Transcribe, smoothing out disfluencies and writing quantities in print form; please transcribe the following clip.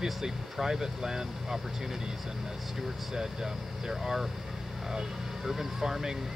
Obviously, private land opportunities, and as Stuart said, there are urban farming.